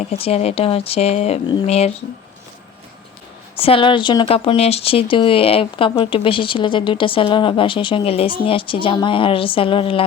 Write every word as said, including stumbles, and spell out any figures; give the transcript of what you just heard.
দেখাচ্ছি। আর এটা হচ্ছে মেয়ের সালোয়ারের জন্য কাপড় নিয়ে আসছি। দুই কাপড় একটু বেশি ছিল যে দুইটা সালোয়ার হবে, আর সেই সঙ্গে লেস নিয়ে আসছি জামায় আর সালোয়ারে।